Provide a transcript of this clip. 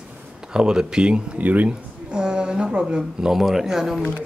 How about the peeing, urine? No problem. Normal, right? Yeah, normal.